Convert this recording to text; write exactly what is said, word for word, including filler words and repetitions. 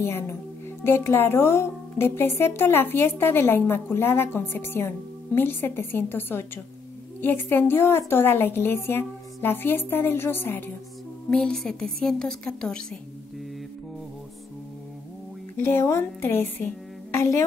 Declaró de precepto la fiesta de la Inmaculada Concepción, mil setecientos ocho, y extendió a toda la Iglesia la fiesta del Rosario, mil setecientos catorce. León trece. A León